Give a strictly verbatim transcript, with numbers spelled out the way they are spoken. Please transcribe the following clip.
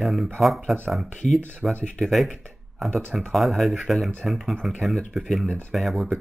An dem Parkplatz am Kiez, was sich direkt an der Zentralhaltestelle im Zentrum von Chemnitz befindet. Das wäre ja wohl bekannt.